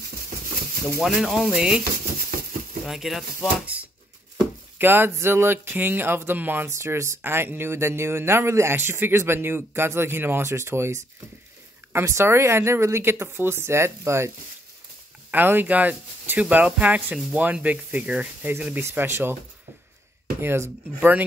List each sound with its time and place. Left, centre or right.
1.0 s speech: centre
2.9 s speech: centre
4.7 s speech: right
6.7 s speech: right
15.3 s speech: right
18.8 s speech: right
20.3 s speech: right